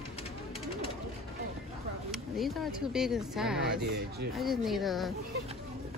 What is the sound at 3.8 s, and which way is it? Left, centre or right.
Speech, right.